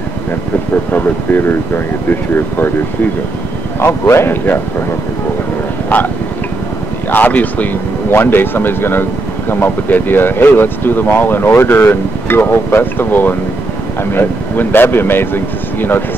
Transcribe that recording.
And Pittsburgh Public Theater is doing it this year as part of their season. Oh, great. And, yeah, so I'm looking forward to that. Obviously, one day somebody's going to come up with the idea, hey, let's do them all in order and do a whole festival. And I mean, wouldn't that be amazing to, you know, to